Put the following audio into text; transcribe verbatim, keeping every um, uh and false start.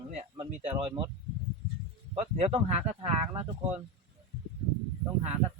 เนี่ยมันมีแต่รอยมด ก็เดี๋ยวต้องหากระถางนะทุกคน ต้องหากระ